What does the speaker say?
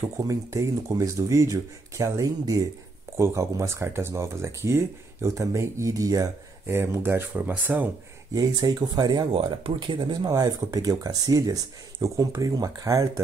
Que eu comentei no começo do vídeo que além de colocar algumas cartas novas aqui, eu também iria mudar de formação. E é isso aí que eu farei agora. Porque na mesma live que eu peguei o Casillas, eu comprei uma carta.